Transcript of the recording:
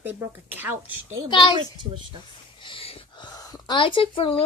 They broke a couch. They Guys, break too much stuff. I took for a little.